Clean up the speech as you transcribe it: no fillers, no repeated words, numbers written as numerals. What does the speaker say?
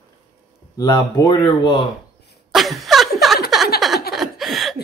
La border wall.